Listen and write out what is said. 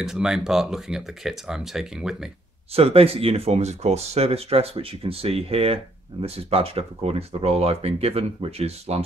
Into the main part, looking at the kit I'm taking with me. So the basic uniform is of course service dress, which you can see here, and this is badged up according to the role I've been given, which is Land